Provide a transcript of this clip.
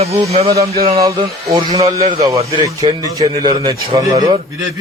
Bu Mehmet amcanın aldığın orijinalleri de var. Direkt kendi kendilerinden çıkanlar var. Birebir.